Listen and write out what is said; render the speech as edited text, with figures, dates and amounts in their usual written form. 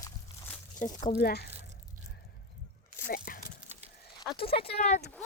Wszystko ble. Ble. A tutaj to nawet.